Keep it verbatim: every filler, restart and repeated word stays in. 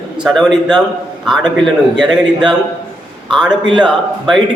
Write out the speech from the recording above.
చదవనిద్దాం, ఆడపిల్లను ఎదగనిద్దాం. ఆడపిల్ల బయటికి.